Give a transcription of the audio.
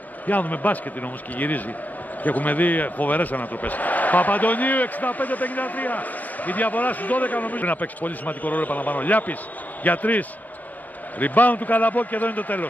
Για να δούμε, μπάσκετ είναι όμως και γυρίζει. Και έχουμε δει φοβερές ανατροπές. Παπαντονίου 65-53. Η διαφορά στους 12 νομίζω να παίξει πολύ σημαντικό ρόλο, επαναλαμβάνω. Λιάπης για 3. Rebound του Καλαμπόκη και εδώ είναι το τέλος.